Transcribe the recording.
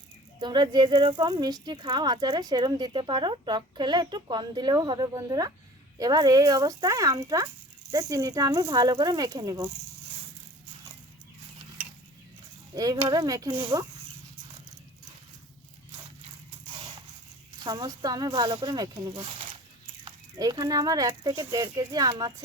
তোমরা যে যেরকম মিষ্টি খাও আচারে সেরকম দিতে পারো, টক খেলে একটু কম দিলেও হবে বন্ধুরা। এবার এই অবস্থায় আমটাতে চিনিটা আমি ভালো করে মেখে নিব। এইভাবে মেখে নিব, সমস্ত আমি ভালো করে মেখে নিব। এইখানে আমার 1 থেকে 1.5 কেজি আম আছে।